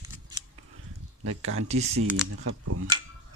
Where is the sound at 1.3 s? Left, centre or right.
Right.